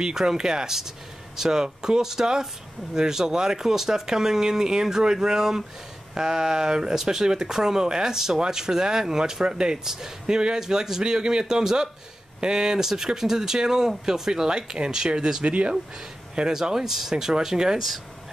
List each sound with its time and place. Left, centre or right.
0.0 s speech: centre
15.4 s speech: right
16.6 s speech: centre